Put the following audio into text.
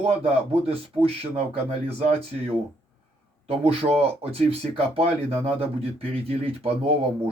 Года буде спущена в каналізацію, тому що оці всі копалини треба буде переделить по-новому.